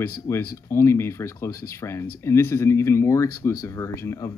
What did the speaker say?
Was only made for his closest friends. And this is an even more exclusive version of